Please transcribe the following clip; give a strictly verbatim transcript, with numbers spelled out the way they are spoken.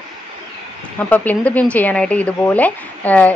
അപ്പോൾ plinth beam ചെയ്യാനായിട്ട് ഇതുപോലെ.